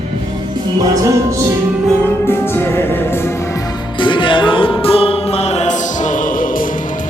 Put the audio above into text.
마주친 눈빛에 그냥 웃고 말았어.